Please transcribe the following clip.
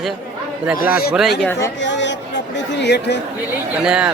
છે. બધા ગ્લાસ ભરાઈ ગયા છે અને.